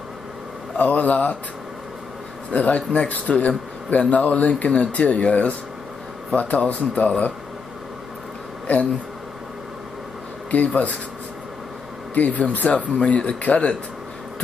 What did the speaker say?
Our lot, right next to him, where now Lincoln Interior is, for $1,000, and gave himself credit.